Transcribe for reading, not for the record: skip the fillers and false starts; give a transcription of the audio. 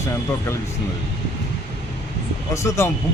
ఎంతో కల్పిస్తుంది. ప్రస్తుతం.